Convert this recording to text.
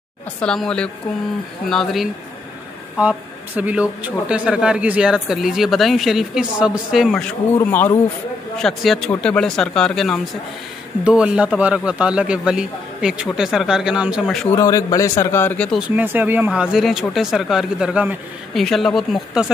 अस्सलामुअलैकुम नाज़रीन, आप सभी लोग छोटे सरकार की ज़ियारत कर लीजिए। बदायूं शरीफ की सबसे मशहूर मारूफ शख्सियत छोटे बड़े सरकार के नाम से, दो अल्लाह तबारक व तआला के वली, एक छोटे सरकार के नाम से मशहूर है और एक बड़े सरकार के। तो उसमें से अभी हम हाजिर हैं छोटे सरकार की दरगाह में। इंशाअल्लाह बहुत मुख्तसर।